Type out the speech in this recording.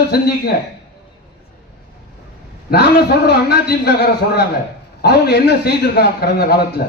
சிந்திங்க. நாங்க சொல்றோம், அண்ணா திமுக சொல்றாங்க, அவங்க என்ன செய்திருக்காங்க கடந்த காலத்துல.